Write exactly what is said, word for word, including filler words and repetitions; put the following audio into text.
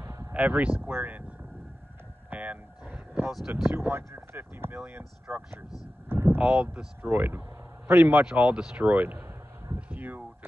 Every square inch. And close to two hundred fifty million structures, all destroyed. Pretty much all destroyed. A few.